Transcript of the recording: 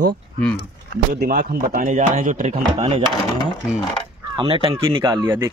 जो दिमाग हम बताने जा रहे हैं, जो ट्रिक हम बताने जा रहे हैं, हमने टंकी निकाल लिया। देखिए।